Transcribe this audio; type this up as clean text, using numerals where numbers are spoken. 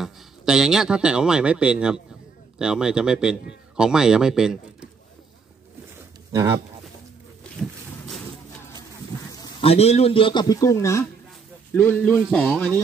แต่อย่างเงี้ยถ้าแต๋วใหม่ไม่เป็นครับ แต๋วใหม่จะไม่เป็นของใหม่ยังไม่เป็น นะครับ อันนี้รุ่นเดียวกับพี่กุ้งนะ รุ่นสองอันนี้